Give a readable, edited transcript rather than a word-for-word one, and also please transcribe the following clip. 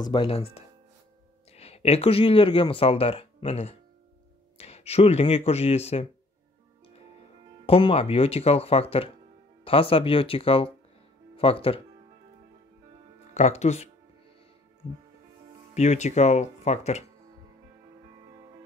Байланысты. Экожүйелерге мысалдар міне. Шөлдің экожүйесі, құм абиотикалық фактор, тас абиотикалық фактор, кактус биотикалық фактор.